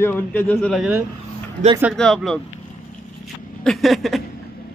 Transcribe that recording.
ये उनके जैसे लग रहे हैं, देख सकते हो आप लोग।